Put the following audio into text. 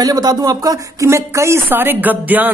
पहले बता दूं आपका कि मैं कई सारे गद्यांश।